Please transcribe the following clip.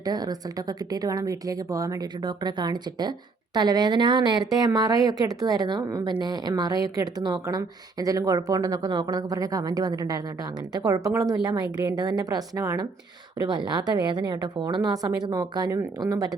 റിസൾട്ടൊക്കെ കിട്ടിയിട്ട് വേണം വീട്ടിലേക്ക് പോകാൻ വേണ്ടിയിട്ട് ഡോക്ടറെ കാണിച്ചിട്ട്. തലവേദന നേരത്തെ MRI ഒക്കെ എടുത്തതായിരുന്നു. പിന്നെ MRI ഒക്കെ എടുത്ത് നോക്കണം, എന്തെങ്കിലും കുഴപ്പമുണ്ടെന്നൊക്കെ നോക്കണം എന്നൊക്കെ പറഞ്ഞ് കമൻറ്റ് വന്നിട്ടുണ്ടായിരുന്നു കേട്ടോ. അങ്ങനത്തെ കുഴപ്പങ്ങളൊന്നുമില്ല, മൈഗ്രെയിൻ്റെ തന്നെ പ്രശ്നമാണ്. ഒരു വല്ലാത്ത വേദന കേട്ടോ. ഫോണൊന്നും ആ സമയത്ത് നോക്കാനും ഒന്നും പറ്റത്തില്ല.